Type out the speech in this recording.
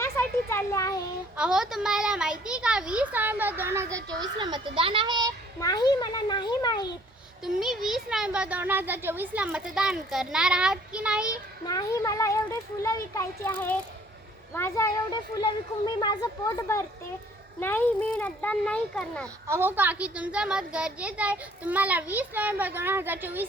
साठी चालले आहे. अहो, तुम्हाला माहिती आहे का, 20 नोव्हेंबर 2024ला मतदान आहे? नाही, मला नाही माहीत. तुम्ही 20 नोव्हेंबर 2024ला मतदान करणार आहात की नाही? नाही, मला एवढे फुलं विकायचे आहे. माझ्या एवढे फुलं विकून मी माझं पोट भरते. नाही, मी मतदान नाही करणार. अहो काकी, तुमचं मत गरजेचं आहे. तुम्हाला 20 नोव्हेंबर 2024.